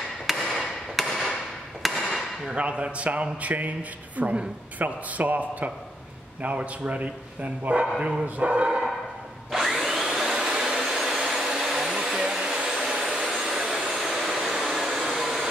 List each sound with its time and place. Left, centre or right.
0.3 s hammer: centre
2.0 s a sound: centre
2.5 s a man's voice: right
6.4 s a man's voice: right
8.4 s speech: right
9.5 s vacuum cleaner: centre